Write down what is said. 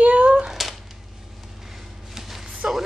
You. So